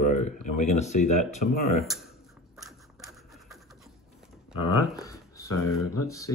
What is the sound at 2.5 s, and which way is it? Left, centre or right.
Scratch, centre.